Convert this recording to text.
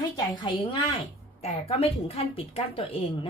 ให้ใจใครง่ายแต่ก็ไม่ถึงขั้นปิดกั้นตัวเอง